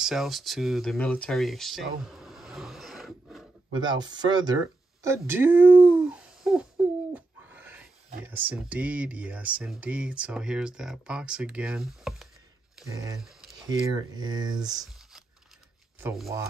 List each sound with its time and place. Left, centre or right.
0.0 s speech: centre
3.7 s speech: centre
5.0 s a sound: centre
7.2 s owl: centre
8.3 s speech: centre
13.7 s speech: centre
16.0 s speech: centre